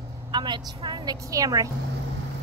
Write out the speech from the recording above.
I'm going to turn the camera.